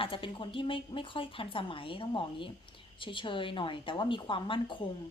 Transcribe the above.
อาจจะเป็นคนที่ไม่ค่อยทันสมัยต้องบอกงี้เฉยๆหน่อย แต่ว่ามีความมั่นคง